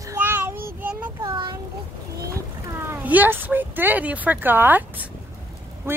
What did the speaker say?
Yeah, we didn't go on the streetcar. Yes, we did. You forgot?